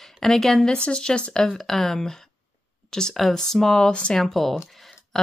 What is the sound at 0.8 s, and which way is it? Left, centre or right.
Speech, centre.